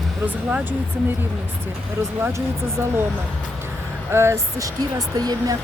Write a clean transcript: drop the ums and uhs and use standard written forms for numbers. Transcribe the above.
Розгладжуються нерівності, розгладжуються заломи, шкіра стає м'якою.